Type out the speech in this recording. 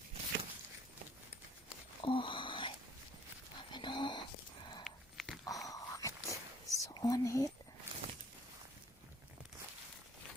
โอ้ย พี่น้อง โอ้ย สอนเห็ด